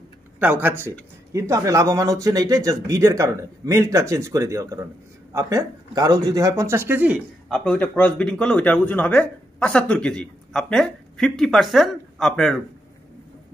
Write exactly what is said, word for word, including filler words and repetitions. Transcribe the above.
টাও খাচ্ছে, কিন্তু আপনি লাভবান হচ্ছেন এইটাই জাস্ট বিডের কারণে, মেলটা চেঞ্জ করে দেওয়ার কারণে। আপনার গারল যদি হয় পঞ্চাশ কেজি, আপনি ওইটা ক্রস ব্রিডিং করলে ওইটার ওজন হবে পঁচাত্তর কেজি, আপনি ফিফটি পার্সেন্ট আপনার।